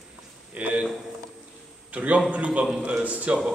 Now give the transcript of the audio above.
Трьом клубам з цього.